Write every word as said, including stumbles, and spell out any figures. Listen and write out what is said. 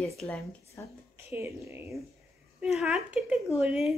ये स्लाइम के साथ खेल रही हूँ। मेरे हाथ कितने गोरे हैं।